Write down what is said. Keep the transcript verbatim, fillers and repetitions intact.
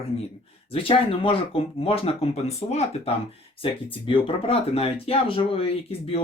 Організму. Звичайно, може, можна компенсувати там всякі ці біопрепарати, навіть я вже якісь біопрепарати.